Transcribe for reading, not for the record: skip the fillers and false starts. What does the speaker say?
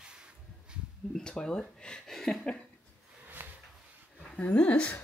Toilet. And this.